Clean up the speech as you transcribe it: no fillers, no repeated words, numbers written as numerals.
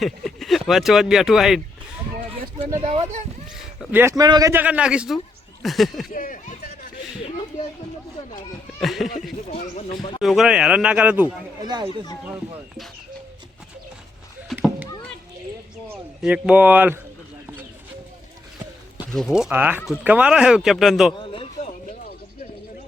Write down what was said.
વચ્ચે વચ્ચે બેઠું આવીને. બેટ્સમેન વગર જગા નાખીશ તું. છોકરાને હેરાન ના કરે તું. એક બોલ. ઓહો, આ કૂદકા મારે હે કેપ્ટન તો.